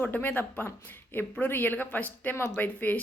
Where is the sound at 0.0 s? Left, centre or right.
Left.